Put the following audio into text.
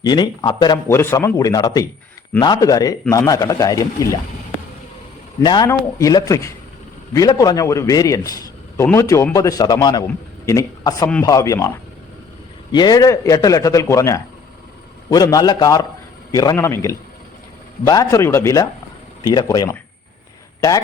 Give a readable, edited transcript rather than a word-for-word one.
ഇനി അത്തരം ഒരു ശ്രമം കൂടി നടത്തി നാട്ടുകാരെ നന്നാക്കേണ്ട കാര്യം ഇല്ല. നാനോ ഇലക്ട്രിക് വില കുറഞ്ഞ ഒരു വേരിയന്റ് 99% ഇനി അസംഭാവ്യമാണ്. 7-8 ലക്ഷത്തിൽ കുറഞ്ഞ ഒരു നല്ല കാർ ഇറങ്ങണമെങ്കിൽ ബാറ്ററിയുടെ വില തീരെ കുറയണം.